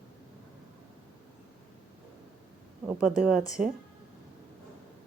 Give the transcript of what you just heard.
উপাদেয় আছে।